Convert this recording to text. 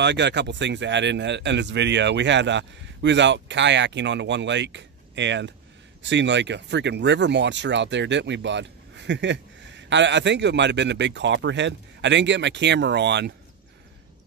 I got a couple things to add in this video. We was out kayaking on the one lake and seen like a freaking river monster out there, didn't we, bud? I think it might have been the big copperhead. I didn't get my camera on.